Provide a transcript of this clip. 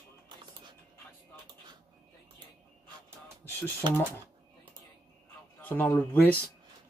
Son arme le baisse.